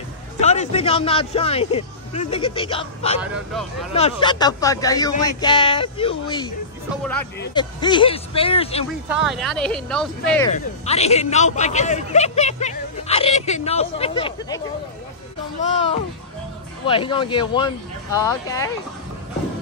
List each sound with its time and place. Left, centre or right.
0.4 s a man's voice: left
9.1 s speech: centre
10.5 s speech: centre
15.6 s a man's voice: left